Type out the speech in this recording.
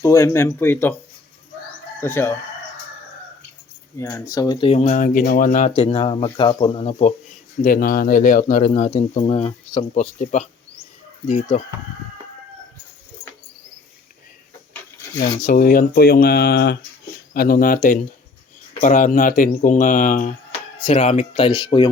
2 mm po ito. Ito siya, oh. Yan. So ito yung ginawa natin na maghapon, ano po. And then na-layout na rin natin itong isang poste pa dito. Yan. So yan po yung ano natin, paraan natin kung ceramic tiles po yung